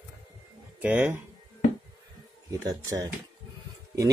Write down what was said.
Oke, kita cek. Ini.